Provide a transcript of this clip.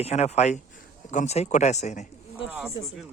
এখানে ফাই গমসাই কোটায় আছে এনে? 10 পিস আছে।